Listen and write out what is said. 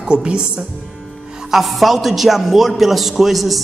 Cobiça, a falta de amor pelas coisas.